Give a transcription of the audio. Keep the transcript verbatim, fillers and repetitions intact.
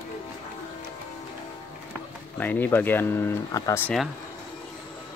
Nah, ini bagian atasnya.